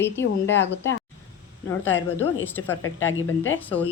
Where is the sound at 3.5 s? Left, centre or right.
Centre.